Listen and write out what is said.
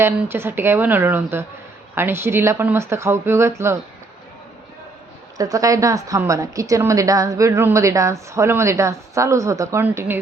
त्यांच्यासाठी काय बनवलं नव्हतं. आणि शिरीला पण मस्त खाऊ पिऊ घातलं. त्याचा काय डान्स थांबाना. किचनमध्ये डान्स, बेडरूममध्ये डान्स, हॉलमध्ये डान्स चालूच होता कंटिन्यू.